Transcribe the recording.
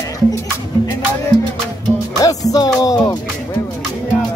Eso.